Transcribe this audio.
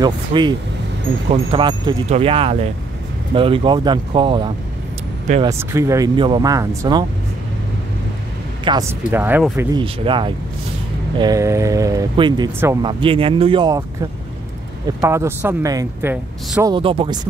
Offrì un contratto editoriale, me lo ricordo ancora, per scrivere il mio romanzo, no? Caspita, ero felice, dai. Quindi insomma, vieni a New York e paradossalmente solo dopo che sei